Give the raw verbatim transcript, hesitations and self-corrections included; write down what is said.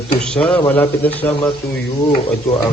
Ito siya, malapit na siya matuyo. Ito ang